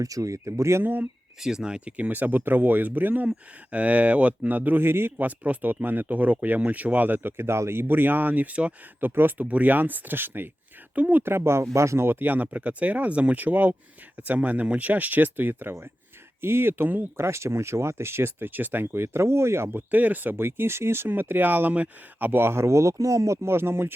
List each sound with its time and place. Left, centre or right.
0.0 s speech: right
1.4 s speech: centre; by 12.1 s right
12.2 s speech: right